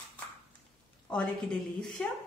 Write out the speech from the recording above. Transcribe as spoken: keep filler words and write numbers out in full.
Olha que delícia.